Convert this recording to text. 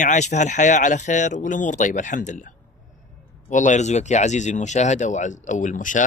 عايش في هالحياة على خير والأمور طيبة الحمد لله. والله يرزقك يا عزيزي المشاهد أو المشاهد.